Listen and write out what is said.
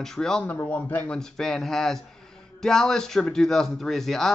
Montreal. Number 1 Penguins fan has Dallas. Trip in 2003 is the